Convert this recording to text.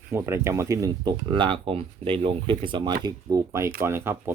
งวดประจำวันที่ 1 ตุลาคมได้ลงคลิปให้สมาชิกดูไปก่อนนะครับผม